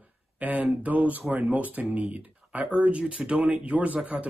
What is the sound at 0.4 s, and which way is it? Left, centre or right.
Speech, right.